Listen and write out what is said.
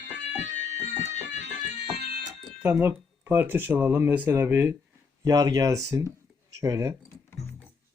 Bir tane de parça çalalım. Mesela bir yar gelsin. Şöyle.